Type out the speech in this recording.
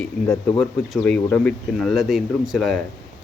இந்த துவர்ப்புச் சுவை உடம்பிற்கு நல்லது என்றும் சில.